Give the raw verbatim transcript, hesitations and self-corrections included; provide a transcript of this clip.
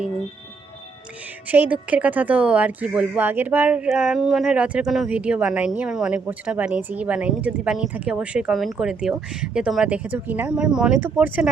সেই দুঃখের কথা তো আর কি বলবো। আগের বার আমি মনে হয় রথের কোনো ভিডিও বানাইনি, আমার মনে পড়ছে না বানিয়েছি কি বানাইনি। যদি বানিয়ে থাকি অবশ্যই কমেন্ট করে দিও যে তোমরা দেখেছো কি না, আমার মনে তো পড়ছে না।